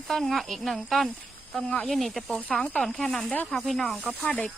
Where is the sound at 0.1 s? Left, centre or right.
Centre.